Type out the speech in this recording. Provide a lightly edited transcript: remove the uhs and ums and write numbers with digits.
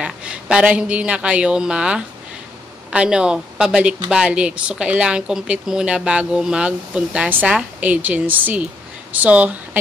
Para hindi na kayo pabalik-balik. So, kailangan complete muna bago magpunta sa agency. So,